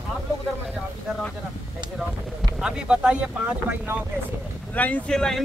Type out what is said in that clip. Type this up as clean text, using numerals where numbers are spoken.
आप लोग उधर मत जाओ, इधर रहो जरा, ऐसे रहो। अभी बताइए 5/9 कैसे है? लाइन से लाइन।